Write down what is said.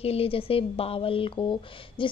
के लिए जैसे बावल को जिस।